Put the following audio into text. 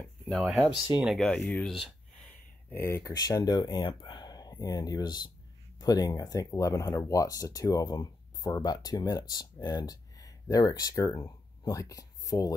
Now I have seen a guy use a Crescendo amp, and he was putting, I think, 1100 watts to two of them for about 2 minutes, and they were excurting like fully.